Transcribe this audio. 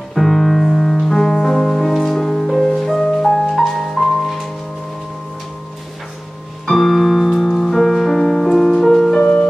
(no speech)